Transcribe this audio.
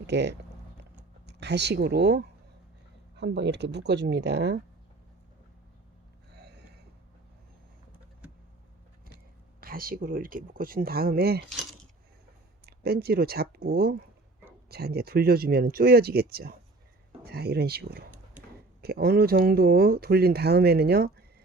이렇게 가식으로 한번 이렇게 묶어줍니다. 가식으로 이렇게 묶어준 다음에 벤치로 잡고, 자, 이제 돌려주면 조여지겠죠. 자, 이런 식으로 이렇게 어느 정도 돌린 다음에는요.